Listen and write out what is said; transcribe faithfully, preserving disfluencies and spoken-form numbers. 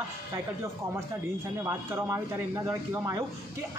Faculty of કોમર્સના dean સરને વાત કરવામાં આવી ત્યારે એમના દ્વારા કહેવામાં આવ્યું કે.